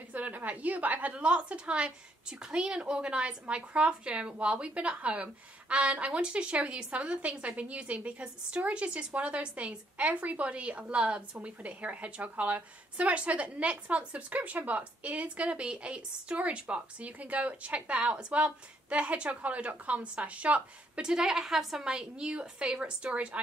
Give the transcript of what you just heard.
Because I don't know about you, but I've had lots of time to clean and organize my craft room while we've been at home, and I wanted to share with you some of the things I've been using because storage is just one of those things everybody loves when we put it here at Hedgehog Hollow, so much so that next month's subscription box is going to be a storage box, so you can go check that out as well, thehedgehoghollow.com/shop. But today I have some of my new favorite storage